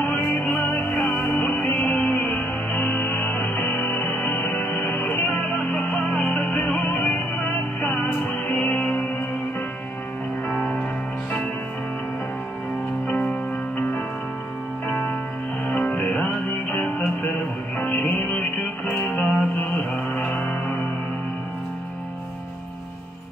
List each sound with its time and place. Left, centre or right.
0.0 s music: left
10.5 s music: centre
13.1 s music: centre